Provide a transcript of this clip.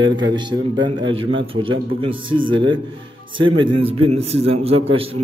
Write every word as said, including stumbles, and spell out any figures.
Değerli kardeşlerim, ben Ercüment Hoca. Bugün sizlere sevmediğiniz birini sizden uzaklaştırmak